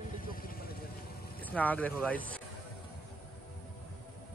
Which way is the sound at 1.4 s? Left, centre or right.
Centre.